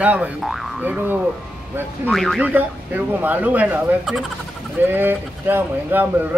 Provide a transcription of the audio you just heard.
भाई, ये तो वैक्सीन मिल रही क्या? तेरे को मालूम है ना वैक्सीन? अरे इतना महंगा मिल रहा।